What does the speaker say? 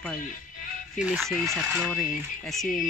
Pag finishing sa flooring kasi.